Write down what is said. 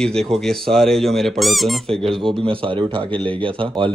देखो कि सारे जो मेरे पड़े होते हैं ना फिगर्स, वो भी मैं सारे उठा के ले गया था।